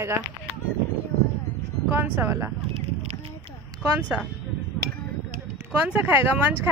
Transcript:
कौन सा वाला? कौन सा? कौन सा खाएगा? मंच।